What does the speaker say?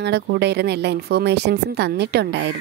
ഞങ്ങളുടെ കൂടെ ഇരുന്ന് എല്ലാ ഇൻഫോർമേഷൻസും തന്നിട്ടുണ്ടായിരുന്നു.